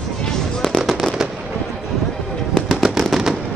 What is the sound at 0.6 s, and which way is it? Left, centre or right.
Fireworks, centre.